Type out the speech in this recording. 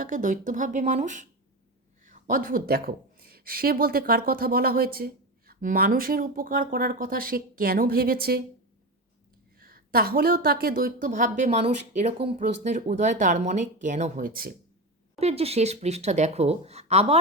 তাকে দৈত্য ভাববে মানুষ? অদ্ভুত দেখো, সে বলতে কার কথা বলা হয়েছে? মানুষের উপকার করার কথা সে কেন ভেবেছে? তাহলেও তাকে দৈত্য ভাববে মানুষ, এরকম প্রশ্নের উদয় তার মনে কেন হয়েছে? গল্পের যে শেষ পৃষ্ঠা দেখো, আবার।